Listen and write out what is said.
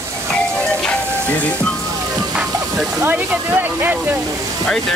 Get it. Oh, you can do it. I can't do it. Right there.